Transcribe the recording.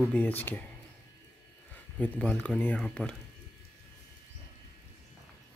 2 BHK with balcony यहाँ पर।